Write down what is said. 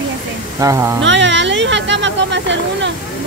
Ajá. No, yo ya le dije a Cama cómo hacer uno.